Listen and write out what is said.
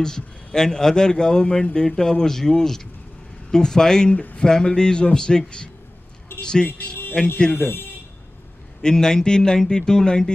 And other government data was used to find families of Sikhs and kill them. In 1992-93,